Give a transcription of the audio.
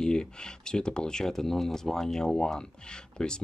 И все это получает одно название One. То есть.